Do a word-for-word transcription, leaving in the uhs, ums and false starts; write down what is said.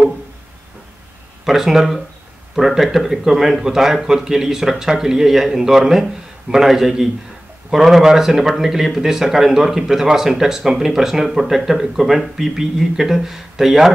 Personal protective equipment होता है खुद के लिए सुरक्षा के लिए, यह इंदौर में बनाई जाएगी। कोरोना वायरस से निपटने के लिए प्रदेश सरकार इंदौर की Pratibha Syntex company personal protective equipment P P E kit तैयार।